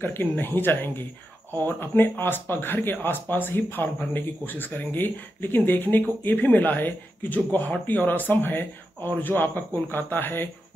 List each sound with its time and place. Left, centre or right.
0.0 s speech: left